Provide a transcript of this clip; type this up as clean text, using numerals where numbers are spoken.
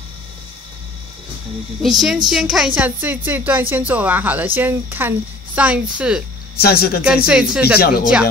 你先看一下这段先做完好了，先看上一次上次跟这次的比较。